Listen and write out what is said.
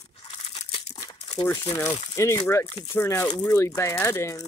Of course, you know, any wreck could turn out really bad, and